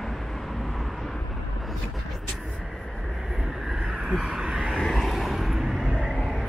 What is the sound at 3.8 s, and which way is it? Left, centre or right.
Vehicle, right.